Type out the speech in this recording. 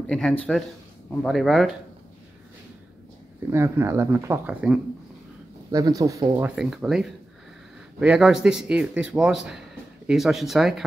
In Hednesford on Valley Road. I think they open at 11 o'clock, I think. 11 till 4, I think, I believe. But yeah, guys, this is, I should say,